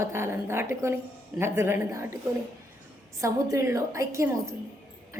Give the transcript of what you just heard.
పర్వతాలను దాటుకొని, నదులను దాటుకొని సముద్రంలో ఐక్యమవుతుంది.